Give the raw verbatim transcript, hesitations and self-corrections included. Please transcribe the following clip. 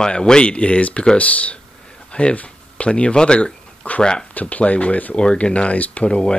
Why I wait is because I have plenty of other crap to play with, organize, put away.